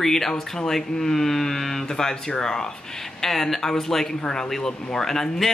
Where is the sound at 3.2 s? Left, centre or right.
Centre.